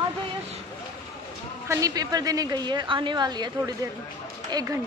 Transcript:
आ जाओ यश। हनी पेपर देने गई है, आने वाली है थोड़ी देर में, 1 घंटे।